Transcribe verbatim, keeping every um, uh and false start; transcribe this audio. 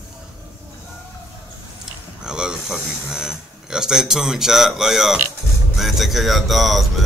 I love the puppies, man. Y'all stay tuned, chat. Love y'all. Man, take care of y'all dogs, man.